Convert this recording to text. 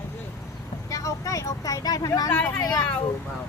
จะเอาใกล้เอาไกลได้ทั้งนั้นตรงเนี้ย ซูมเอา